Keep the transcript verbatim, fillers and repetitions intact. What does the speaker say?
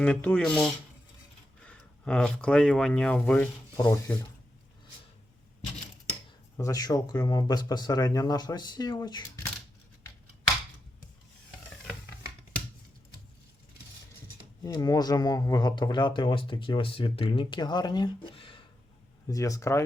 Імітуємо вклеювання в профіль. Защолкуємо безпосередньо наш розсіювач. І можемо виготовляти ось такі ось світильники гарні з яскраві.